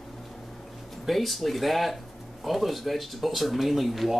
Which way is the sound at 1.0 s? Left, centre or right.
Centre.